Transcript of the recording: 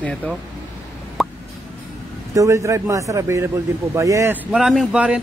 Nito. Two-wheel drive, master, available din po ba? Yes, maraming variant.